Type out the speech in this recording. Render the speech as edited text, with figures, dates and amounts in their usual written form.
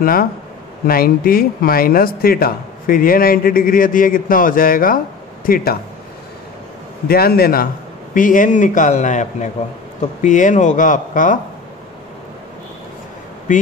ना 90 minus theta, फिर ये 90 डिग्री है तो ये कितना हो जाएगा थीटा। ध्यान देना, PN निकालना है अपने को, तो PN होगा आपका।